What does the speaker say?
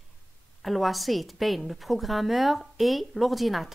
الوسيط بين le programmeur et l'ordinateur.